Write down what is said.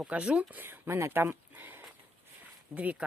Покажу. У мене там дві.